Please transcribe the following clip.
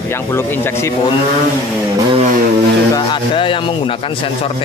Yang belum injeksi pun sudah ada yang menggunakan sensor.